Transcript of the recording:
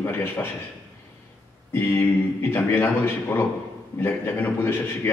Varias fases. Y también algo de psicólogo, ya que no pude ser psiquiatra.